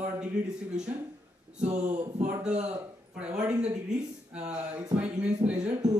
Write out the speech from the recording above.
Degree distribution. So for awarding the degrees, it's my immense pleasure to